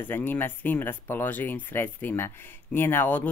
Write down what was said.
Za njima svim raspoloživim sredstvima. Njena odlučnost.